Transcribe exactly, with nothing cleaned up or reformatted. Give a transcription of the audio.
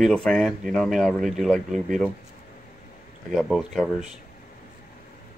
Beetle fan, you know what I mean? I really do like Blue Beetle. I got both covers.